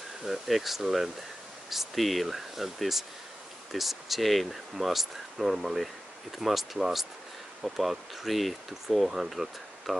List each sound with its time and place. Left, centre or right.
0.2 s speech: centre
2.0 s speech: centre
9.0 s speech: centre
9.3 s speech: centre